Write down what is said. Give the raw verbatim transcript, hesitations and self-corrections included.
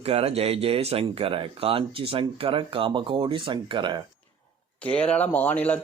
Sankara Jaya Jaya Sankara, Kanchi Sankara Kamakoti Sankara. Kerala மாநில.